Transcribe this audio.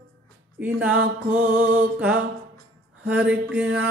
इन आँखों का हर एक।